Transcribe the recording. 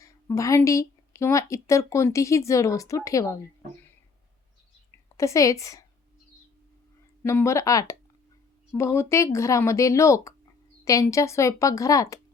भांडी किंवा इतर कोणतीही जड वस्तू ठेवावी. तसेच नंबर 8, बहुतेक घरामध्ये लोक त्यांच्या स्वयंपाकघरात.